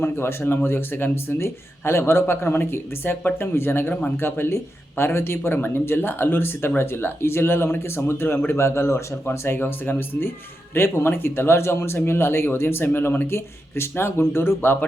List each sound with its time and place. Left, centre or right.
0.0 s speech: left